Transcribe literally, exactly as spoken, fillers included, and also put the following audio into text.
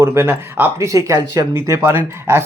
করবে না। আপনি সেই ক্যালসিয়াম নিতে পারেন।